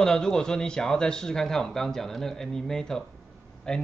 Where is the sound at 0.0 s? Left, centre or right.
Centre.